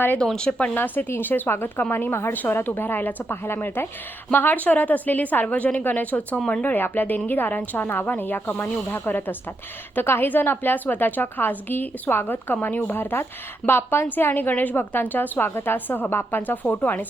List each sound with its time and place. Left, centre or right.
0.3 s speech: left
0.7 s a woman's voice: left
2.3 s a woman's voice: left
3.4 s a woman's voice: left
4.3 s a woman's voice: left
6.7 s a woman's voice: left